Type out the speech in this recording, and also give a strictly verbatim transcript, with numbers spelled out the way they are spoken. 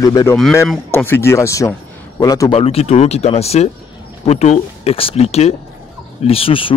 De bain, donc même configuration. Voilà, tobaluki, tozokita na se mpo to expliquer lisusu.